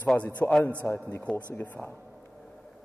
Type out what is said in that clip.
War sie zu allen Zeiten die große Gefahr.